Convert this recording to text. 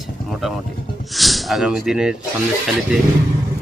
মোটামুটি আগামী দিনের সন্দেশখালিতে।